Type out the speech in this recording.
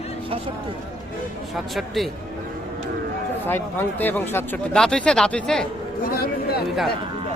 67, 60 ভাঙতে এবং 67। দাঁত হইছে? দাঁত হইছে? দুই দাঁত।